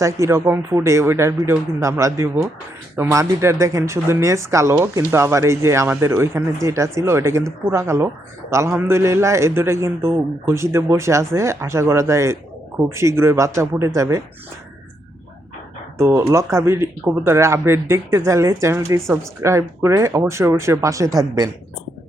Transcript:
কীরকম ফুটে ওইটার ভিডিও কিন্তু আমরা দিব। তো মাদিটার দেখেন শুধু নেজ কালো, কিন্তু আবার এই যে আমাদের ওইখানে যেটা ছিল ওইটা কিন্তু পুরা কালো। তো আলহামদুলিল্লাহ এই দুটো কিন্তু খুশিতে বসে আছে, আশা করা যায় খুব শীঘ্রই বাচ্চা ফুটে যাবে। তো লক্ষাবীর কবুতরের আপডেট দেখতে চাইলে চ্যানেলটি সাবস্ক্রাইব করে অবশ্যই অবশ্যই পাশে থাকবেন।